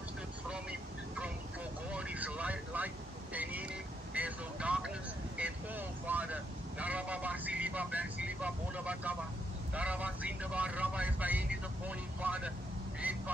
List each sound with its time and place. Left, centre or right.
0.5 s vehicle: centre
4.1 s vehicle: centre
13.0 s goose: centre